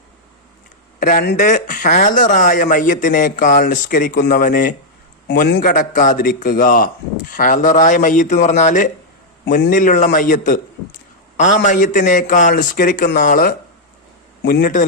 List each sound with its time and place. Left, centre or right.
0.9 s speech: left